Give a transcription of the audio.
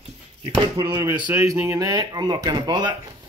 You could put a little bit of seasoning in there. I'm not going to bother.